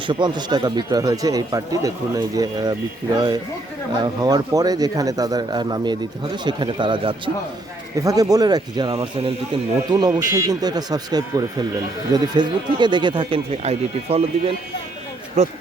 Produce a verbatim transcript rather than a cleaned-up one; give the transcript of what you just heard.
পঞ্চাশ টাকা বিক্রয় হয়েছে এই পাটটি। দেখুন, এই যে আহ, বিক্রয় আহ, হওয়ার পরে যেখানে তাদের আহ, নামিয়ে দিতে হবে সেখানে তারা যাচ্ছে। এফাকে বলে রাখি, যারা আমার চ্যানেলটিতে নতুন অবশ্যই কিন্তু এটা সাবস্ক্রাইব করে ফেলবেন। যদি ফেসবুক থেকে দেখে থাকেন আইডিটি ফলো দিবেন।